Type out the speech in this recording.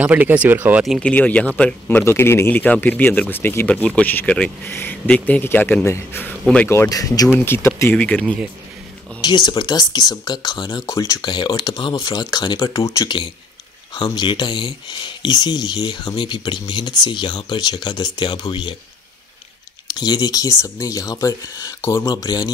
यहाँ पर लिखा है सिर्फ ख़वातीन के लिए और यहाँ पर मर्दों के लिए नहीं लिखा। हम फिर भी अंदर घुसने की भरपूर कोशिश कर रहे हैं, देखते हैं कि क्या करना है। ओ my God, जून की तपती हुई गर्मी है। ये ज़बरदस्त किस्म का खाना खुल चुका है और तमाम अफराद खाने पर टूट चुके हैं। हम लेट आए हैं, इसीलिए हमें भी बड़ी मेहनत से यहाँ पर जगह दस्तयाब हुई है। ये देखिए, सबने यहाँ पर कौरमा बिरयानी।